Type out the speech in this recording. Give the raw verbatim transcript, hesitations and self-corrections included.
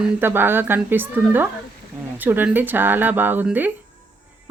ఎంత బాగా కనిపిస్తుందో చూడండి, చాలా బాగుంది.